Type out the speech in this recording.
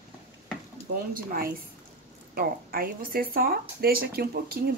Bom demais. Ó, aí você só deixa aqui um pouquinho.